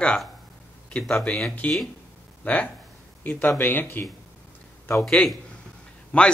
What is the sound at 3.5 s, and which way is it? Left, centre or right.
Speech, left.